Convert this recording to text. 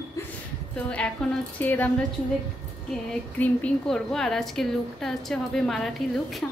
তো এখন হচ্ছে এর আমরা চুলে ক্রিম্পিং করব। আর আজকে লুকটা হচ্ছে হবে মারাঠি লুক।